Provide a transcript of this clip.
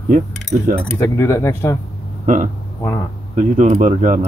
Yeah, good job. You think I can do that next time? Uh-uh. Why not? Because you're doing a better job than